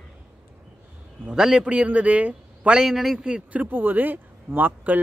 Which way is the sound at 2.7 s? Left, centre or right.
Centre.